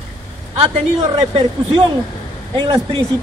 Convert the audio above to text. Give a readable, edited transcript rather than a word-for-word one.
Ha tenido repercusión en las principales.